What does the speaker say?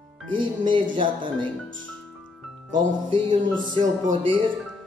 Imediatamente. Confio no seu poder.